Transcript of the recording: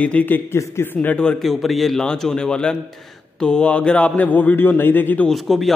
थी कि किस किस नेटवर्क के ऊपर ये लॉन्च होने वाला है। तो अगर आपने वो वीडियो नहीं देखी तो उसको भी।